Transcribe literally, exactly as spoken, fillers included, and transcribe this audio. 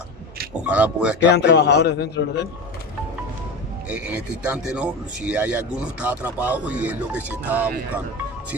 Ojalá pueda estar. ¿Quedan trabajadores dentro del hotel? En este instante no, si hay alguno está atrapado y es lo que se está buscando. Sí.